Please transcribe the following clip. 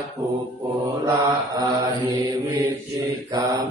kukkura ahi vicchikā